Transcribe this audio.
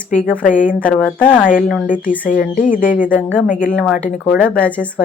క్రిస్పీగా ఫ్రై అయిన తర్వాత ఆయిల్ నుండి తీసేయండి. ఇదే విధంగా మిగిలిన వాటిని కూడా బ్యాచెస్.